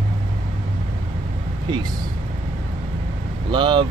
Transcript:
Peace. Love.